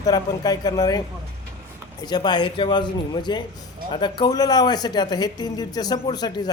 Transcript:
तर आपण काय करणार आहे, ह्याच्या बाहेरच्या बाजूनी म्हणजे आता कौलं लावायसाठी, आता हे 3 दीडच्या सपोर्टसाठी.